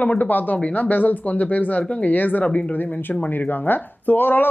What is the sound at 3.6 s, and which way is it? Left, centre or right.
Speech, left.